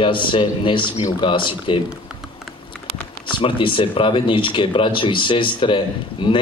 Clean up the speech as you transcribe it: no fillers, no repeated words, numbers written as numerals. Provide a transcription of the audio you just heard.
Se ne smiju gasiti. Smrti se pravedničke, braćo i sestre, ne.